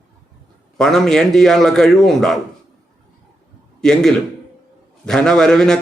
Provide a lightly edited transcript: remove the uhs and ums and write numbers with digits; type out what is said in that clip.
പണം ഏൺ ചെയ്യാനുള്ള കഴിവും ഉണ്ടാകും. എങ്കിലും ധനവരവിനെ.